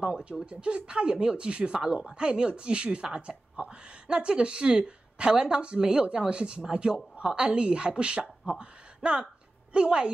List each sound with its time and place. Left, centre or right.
0.0 s speech: right